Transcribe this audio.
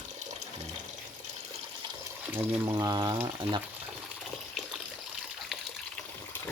Yan yung mga anak.